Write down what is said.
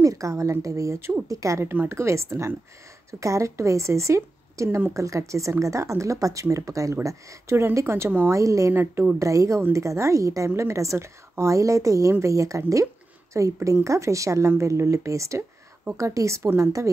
మీరు కావాలంటే వేయొచ్చు, ఉట్టి క్యారెట్ మటుకు వేస్తున్నాను. సో క్యారెట్ వేసేసి చిన్న ముక్కలు కట్ చేశాను కదా, అందులో పచ్చిమిరపకాయలు కూడా చూడండి కొంచెం ఆయిల్ లేనట్టు డ్రైగా ఉంది కదా. ఈ టైంలో మీరు అసలు ఆయిల్ అయితే ఏం వేయకండి. సో ఇప్పుడు ఇంకా ఫ్రెష్ అల్లం వెల్లుల్లి పేస్ట్ ఒక టీ స్పూన్ అంతా.